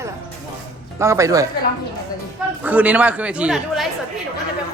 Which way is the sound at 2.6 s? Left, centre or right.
Centre.